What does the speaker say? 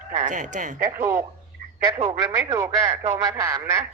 ค่ะ จ้ะจ้ะ จะถูกหรือไม่ถูกก็โทรมาถามนะ